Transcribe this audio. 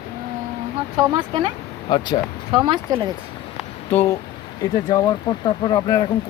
হ্যাঁ, 6 মাস কেন। আচ্ছা। 6 মাস চলে গেছে। তো এটা যাওয়ার পর তারপর আপনার এখন